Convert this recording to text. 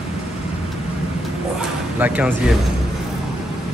La 15e.